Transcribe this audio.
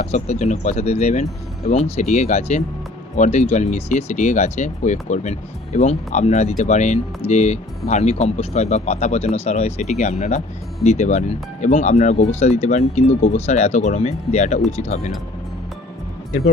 এক সপ্তাহের জন্য পচাতে দেবেন এবং সেটিকে গাছে অর্ধেক জল মিশিয়ে সেটিকে গাছে প্রয়োগ করবেন। এবং আপনারা দিতে পারেন যে ভার্মি কম্পোস্ট হয় বা পাতা পচানো সার হয়, সেটিকে আপনারা দিতে পারেন এবং আপনারা গোবর সার দিতে পারেন, কিন্তু গোবর সার এত গরমে দেওয়াটা উচিত হবে না। এরপর।